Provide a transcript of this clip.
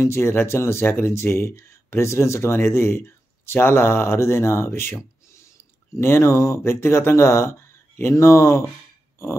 నుంచి రచనలు సేకరించి ప్రచురించడం అనేది చాలా అరుదైన విషయం. నేను వ్యక్తిగతంగా ఎన్నో.